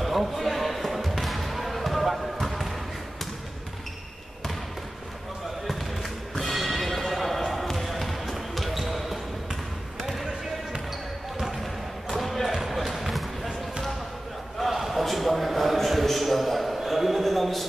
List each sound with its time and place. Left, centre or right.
0.0 s basketball bounce: centre
5.7 s basketball bounce: centre
9.5 s basketball bounce: centre
11.6 s basketball bounce: centre
14.6 s a sound: centre